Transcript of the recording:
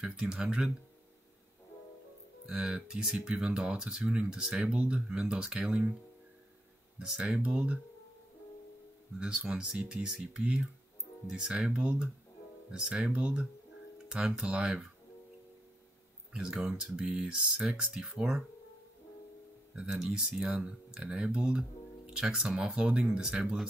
1500. TCP window autotuning disabled, window scaling disabled. This one CTCP disabled, disabled. Time to live is going to be 64. And then ECN enabled. Checksum offloading disabled.